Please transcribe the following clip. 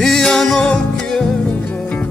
Ya no quiero más.